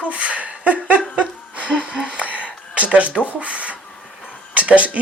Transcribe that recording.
Czy też duchów, czy też